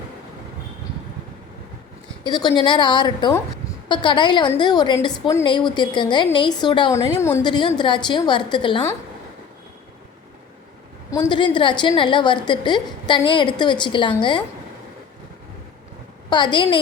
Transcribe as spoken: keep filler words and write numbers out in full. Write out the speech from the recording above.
இது கொஞ்ச நேரம் ஆறட்டும். இப்போ கடாயில் வந்து ஒரு ரெண்டு ஸ்பூன் நெய் ஊற்றிருக்கேங்க. நெய் சூடாகணுன்னே முந்திரியும் திராட்சையும் வறுத்துக்கலாம். முந்திரியும் திராட்சையும் நல்லா வறுத்துட்டு தனியாக எடுத்து வச்சுக்கலாங்க. இப்போ அதே நெய்.